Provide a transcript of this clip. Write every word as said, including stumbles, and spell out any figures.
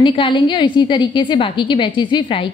निकालेंगे और इसी तरीके से बाकी के बैचेस भी फ्राई।